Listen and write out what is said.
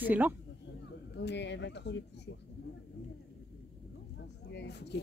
C'est lent. Oui, mais elle va trop les pousser.